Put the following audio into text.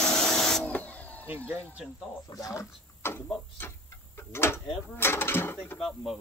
Engage in thought about the most. Whatever you think about most.